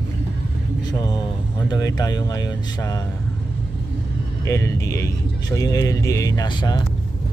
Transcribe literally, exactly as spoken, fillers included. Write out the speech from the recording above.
So, on the way tayo ngayon sa L L D A. So, yung L L D A nasa